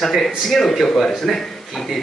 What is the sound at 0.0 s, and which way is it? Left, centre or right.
Speech, centre.